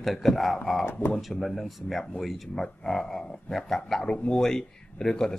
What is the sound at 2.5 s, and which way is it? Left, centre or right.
A man's voice, centre.